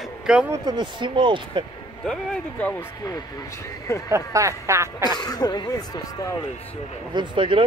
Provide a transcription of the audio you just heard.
Кому ты наснимал-то? Да я иду кому скинуть. В инсту вставлю, все там. В инстаграм?